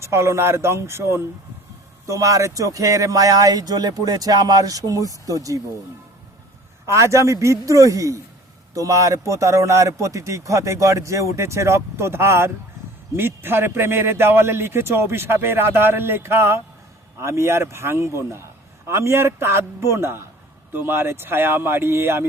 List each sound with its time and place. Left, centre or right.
0.0 s a man's voice: right
6.8 s a man's voice: right